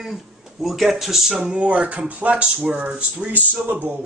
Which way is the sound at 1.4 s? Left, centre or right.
Right.